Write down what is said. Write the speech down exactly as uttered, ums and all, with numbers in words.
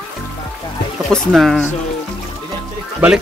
Tapos na. Balik.